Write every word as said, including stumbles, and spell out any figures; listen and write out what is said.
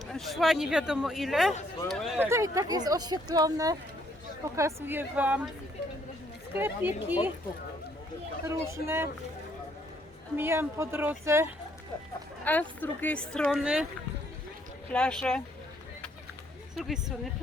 Szła nie wiadomo ile. Tutaj tak jest oświetlone. Pokazuję Wam sklepiki różne. Mijam po drodze, a z drugiej strony plażę. Z drugiej strony.